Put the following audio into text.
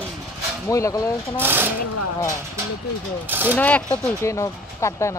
মহিলা কলেজ আছে না? হ্যাঁ, এই নয় একটা তুলছে, এই নয় কাটতে না।